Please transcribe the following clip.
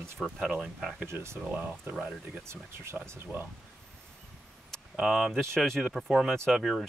For pedaling packages that allow the rider to get some exercise as well. This shows you the performance of your